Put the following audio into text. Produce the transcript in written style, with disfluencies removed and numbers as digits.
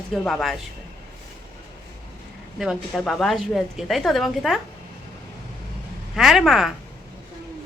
আজকে ওর বাবা আসবে, দেবাঙ্কিতার বাবা আসবে আজকে, তাই তো দেবাঙ্কিতা? হ্যাঁ রে মা।